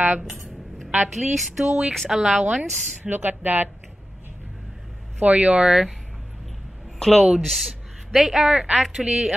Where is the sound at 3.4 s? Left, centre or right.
Right.